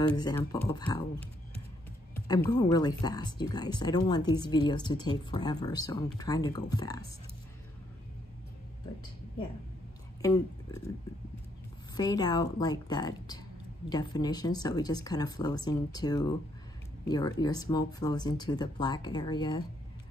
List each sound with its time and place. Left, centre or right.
0.0 s speech: centre
2.1 s speech: centre
10.2 s speech: centre
12.0 s speech: centre